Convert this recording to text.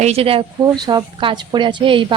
এই যে দেখো সব কাজ পড়ে আছে। এই।